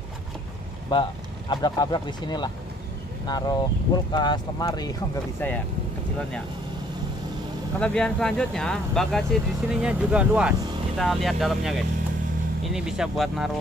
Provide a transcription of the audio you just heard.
Mbak abrak-abrak di sinilah. Naruh kulkas, lemari, oh nggak bisa ya, kecilannya. Kelebihan selanjutnya, bagasi di sininya juga luas. Kita lihat dalamnya guys. Ini bisa buat naruh.